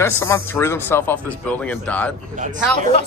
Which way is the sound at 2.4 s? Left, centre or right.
Right.